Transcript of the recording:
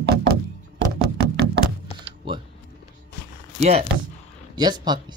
What? Yes. Yes, puppies.